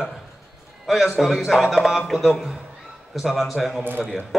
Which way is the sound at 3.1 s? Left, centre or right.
Centre.